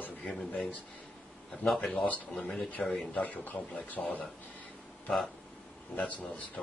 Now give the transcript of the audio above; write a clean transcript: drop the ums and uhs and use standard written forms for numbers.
Of human beings have not been lost on the military-industrial complex either, but that's another story.